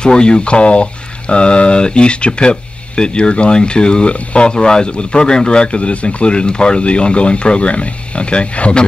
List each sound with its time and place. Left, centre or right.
0.0 s speech: left
4.6 s speech: centre